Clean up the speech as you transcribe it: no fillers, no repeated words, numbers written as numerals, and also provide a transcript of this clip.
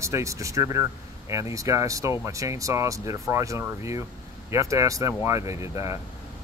States distributor, and these guys stole my chainsaws and did a fraudulent review. You have to ask them why they did that.